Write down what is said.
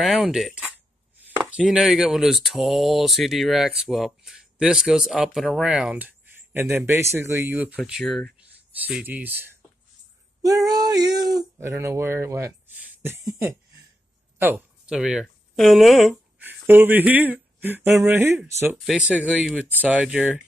Around it. So you know you got one of those tall CD racks. Well, this goes up and around, and then basically you would put your CDs. Where are you? I don't know where it went. Oh, it's over here. Hello, over here. I'm right here. So basically you would slide your